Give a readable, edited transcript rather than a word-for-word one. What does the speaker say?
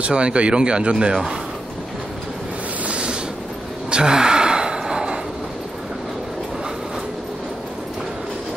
도착하니까 이런 게 안 좋네요. 자.